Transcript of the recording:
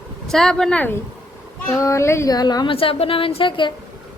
ચા બનાવી તો લઈ લો. હાલો, આમાં ચા બનાવવાની છે કે?